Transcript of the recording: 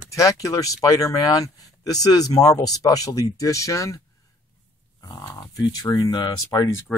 Spectacular Spider-Man. This is Marvel Special Edition, featuring Spidey's Great.